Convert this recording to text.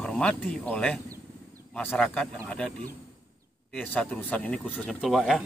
Dihormati oleh masyarakat yang ada di Desa Terusan ini khususnya, betul Pak ya?